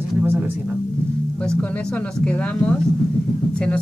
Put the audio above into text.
Vas a ver si no. Pues con eso nos quedamos. Se nos